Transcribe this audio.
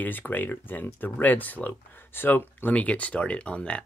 Is greater than the red slope. So let me get started on that.